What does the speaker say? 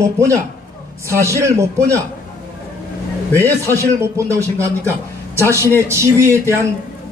못 보냐? 사실을 못 보냐? 왜 사실을 못 본다고 생각합니까? 자신의 지위에 대한